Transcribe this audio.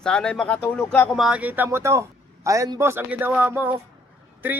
Sana'y makatulog ka kung makikita mo to. Ayan boss, ang ginawa mo. 3